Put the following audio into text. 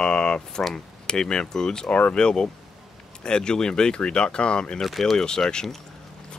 From Caveman Foods are available at julianbakery.com in their paleo section.